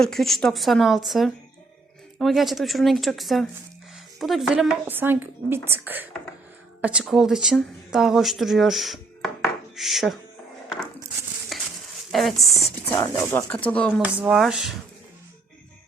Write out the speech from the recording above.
43,96. Ama gerçekten şunun rengi çok güzel. Bu da güzel ama sanki bir tık açık olduğu için daha hoş duruyor. Şu. Evet, bir tane de odak kataloğumuz var.